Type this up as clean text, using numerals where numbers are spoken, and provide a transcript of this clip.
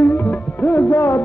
रजा।